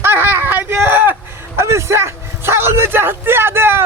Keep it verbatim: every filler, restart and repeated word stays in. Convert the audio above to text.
হায় হায় হায় রে, আমি ছা- ছাগল বেচে হাতিয়া দে।